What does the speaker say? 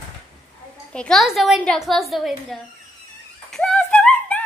Okay, close the window, close the window. Close the window!